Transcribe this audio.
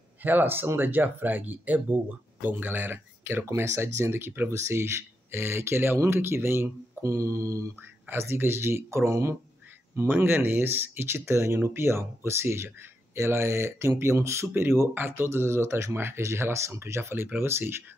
Relação da Diafrag é boa? Bom, galera, quero começar dizendo aqui para vocês que ela é a única que vem com as ligas de cromo, manganês e titânio no peão, ou seja, ela tem um peão superior a todas as outras marcas de relação que eu já falei para vocês.